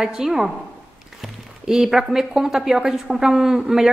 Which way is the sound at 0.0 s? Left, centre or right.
Centre.